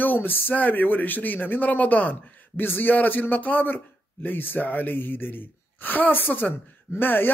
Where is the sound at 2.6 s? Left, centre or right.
Left.